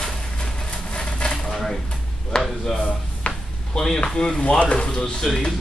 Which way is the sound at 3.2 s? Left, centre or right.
Left.